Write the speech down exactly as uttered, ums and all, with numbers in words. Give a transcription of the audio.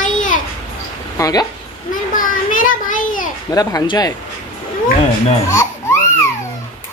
भाई है। हाँ क्या? मेरा मेरा भाई है। मेरा भांजा है। नहीं नहीं।